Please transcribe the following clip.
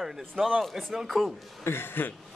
It's not cool.